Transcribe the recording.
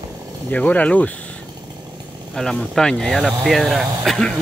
Llegó la luz a la montaña, ya la piedra.